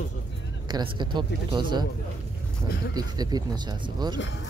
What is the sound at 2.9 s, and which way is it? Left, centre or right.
Speech, centre.